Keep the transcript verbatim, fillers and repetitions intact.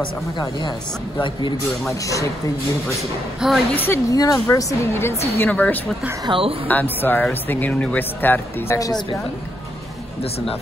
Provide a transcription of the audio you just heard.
Oh my god, yes. Be like beauty guru and like shake the university. Oh, you said university, you didn't say universe. What the hell? I'm sorry, I was thinking universitatis. Actually speak like this enough.